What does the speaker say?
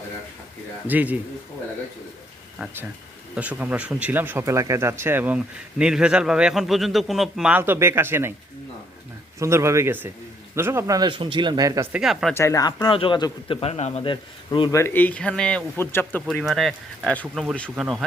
সাতক্ষীরা, জি জি সব এলাকায় চলে যায়। আচ্ছা দর্শক, আমরা শুনছিলাম সব এলাকায় যাচ্ছে এবং নির্ভেজালভাবে এখন পর্যন্ত কোনো মাল তো বেক আসে নাই, না, সুন্দরভাবে গেছে। দর্শক, আপনারা শুনছিলেন ভাইয়ের কাছ থেকে, আপনারা চাইলে আপনারাও যোগাযোগ করতে পারেন। আমাদের রুহুল ভাইয়ের এইখানে উপর্যাপ্ত পরিমাণে শুকনো মরিচ শুকানো হয়।